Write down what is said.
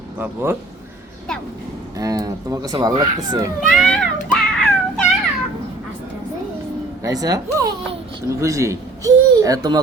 পাপড়। হ্যাঁ, তোমার কাছে ভালো লাগতেছে? রাইসা, তুমি খুশি? তোমার।